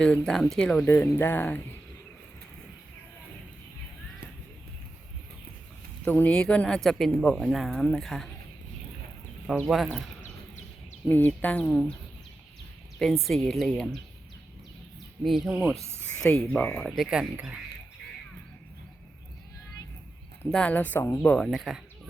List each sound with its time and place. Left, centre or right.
0.0 s speech: centre
0.9 s speech: left
6.1 s speech: left
6.3 s speech: centre
9.6 s speech: centre
11.1 s speech: left
11.7 s speech: centre
13.0 s speech: centre
15.2 s speech: centre
16.1 s speech: centre
16.7 s speech: centre
20.5 s speech: centre
21.0 s speech: left
21.3 s speech: centre